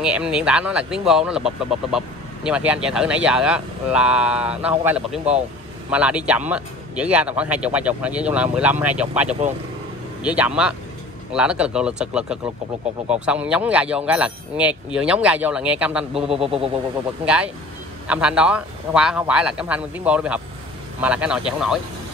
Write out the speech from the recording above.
Nghe em diễn tả nó là tiếng bô nó là bụp là bụp là bụp, nhưng mà khi anh chạy thử nãy giờ á là nó không phải là bụp tiếng bô, mà là đi chậm á, giữ ra tầm khoảng 20 30, nói chung là 15 20 30 luôn. Giữ chậm á là nó cực lực cực lực cực lực cục cục cục cục, xong nhóng ra vô cái là nghe, vừa nhóng ra vô là nghe cái âm thanh bụp bụp bụp bụp bụp bụp bụp, cái âm thanh đó không phải là cái âm thanh tiếng bô nó bị hụp, mà là cái nồi chạy không nổi.